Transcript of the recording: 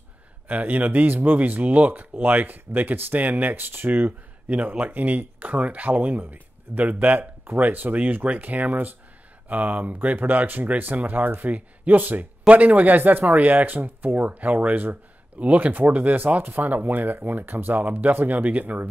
You know, these movies look like they could stand next to, you know, like any current Halloween movie. They're that great. So they use great cameras, great production, great cinematography. You'll see. But anyway, guys, that's my reaction for Hellraiser. Looking forward to this. I'll have to find out when it comes out. I'm definitely going to be getting a review.